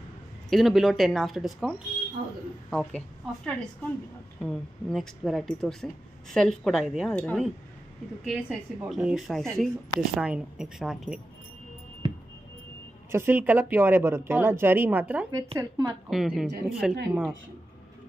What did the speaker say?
ಇದನ್ನು below 10 after discount? ಹೌದು. Okay. After discount below. Next variety ತೋರಿಸಿ. ಸೆಲ್ಫ್ ಕೂಡ ಇದೆಯಾ ಅದರಲ್ಲಿ? ಇದು KSIC border. KSIC design, exactly. So silk ಎಲ್ಲ ಪ್ಯೂರೇ ಬರುತ್ತೆ ಅಲ್ಲ? ಜರಿ ಮಾತ್ರ? With silk mark. With silk mark.